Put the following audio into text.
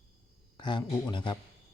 ข้างอุนะครับ